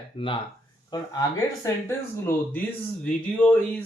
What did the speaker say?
না, কারণ আগের সেন্টেন্সগুলো, this video is.